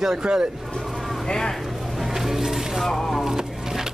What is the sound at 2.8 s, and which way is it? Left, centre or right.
Speech, centre.